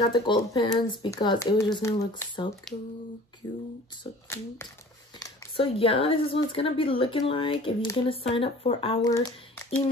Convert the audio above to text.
Got the gold pins because it was just gonna look so cute, so cute. So yeah, this is what it's gonna be looking like. If you're gonna sign up for our